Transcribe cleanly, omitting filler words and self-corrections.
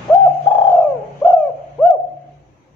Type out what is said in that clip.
(no speech)